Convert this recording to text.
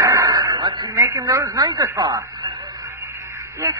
What's he making those noises for? Yes,